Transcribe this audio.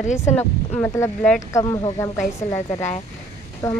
शरीर से न मतलब ब्लड कम हो गया हमको ऐसे लग रहा है। तो हम।